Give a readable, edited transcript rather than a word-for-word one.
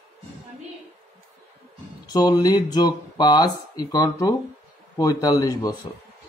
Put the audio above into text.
40 যোগ 5 equal to 45 বছর।